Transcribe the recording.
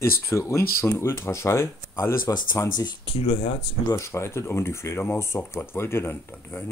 Ist für uns schon Ultraschall, alles was 20 Kilohertz überschreitet. Und die Fledermaus sagt, was wollt ihr denn? Dann höre ich.